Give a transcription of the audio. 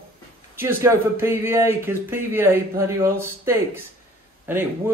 Just go for PVA, because PVA bloody well sticks and it